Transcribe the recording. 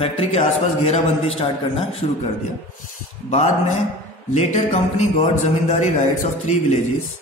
Factory के आसपास घेराबंदी स्टार्ट करना शुरू कर दिया। बाद में later company got zamindari rights of 3 villages.